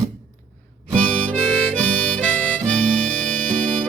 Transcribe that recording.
(no speech)